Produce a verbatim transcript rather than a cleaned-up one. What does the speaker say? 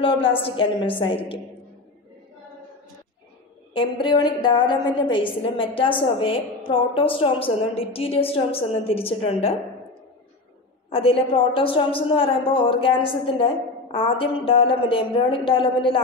Diploblastic animals ആയിരിക്കും. Embryonic development ബേസിൽ മെറ്റാസോവയെ പ്രോട്ടോസ്റ്റോംസ് എന്നും ഡ്യൂറ്റീരിയോസ്റ്റോംസ് എന്നും തിരിച്ചിട്ടുണ്ട്. അതിൽ പ്രോട്ടോസ്റ്റോംസ് എന്ന് പറയുമ്പോൾ ഓർഗാനിസത്തിന്റെ ആദ്യം ഡെവലപ്മെൻറ്റ്, എംബ്രിയോണിക് ഡെവലപ്മെൻറ്റിൽ.